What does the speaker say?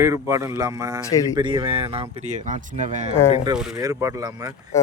வேறுபாடும் இல்லாம, நீ பெரியவன் நான் சின்னவன் அப்படின்ற ஒரு வேறுபாடு இல்லாம.